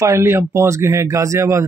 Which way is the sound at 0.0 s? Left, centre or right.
Right.